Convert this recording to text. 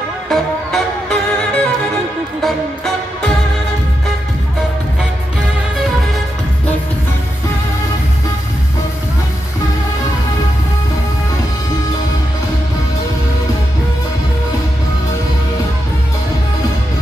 (no speech)